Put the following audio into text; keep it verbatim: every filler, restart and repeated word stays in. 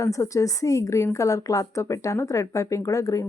వచ్చేసి green colour క్లాత్తో పెట్టాను. థ్రెడ్ పైపింగ్ కూడా గ్రీన్.